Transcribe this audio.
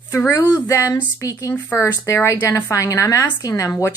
Through them speaking first, they're identifying, and I'm asking them, what's